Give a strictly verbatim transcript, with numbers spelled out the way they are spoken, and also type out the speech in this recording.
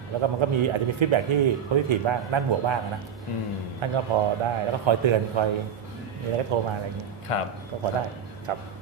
แล้วก็มันก็มีอาจจะมี feedback ที่ positive บ้างด้านบวกบ้างนะ อืม ท่านก็พอได้แล้วก็คอยเตือนคอยมีอะไรก็โทรมาอะไรอย่างเงี้ย ครับ ก็พอได้ครับ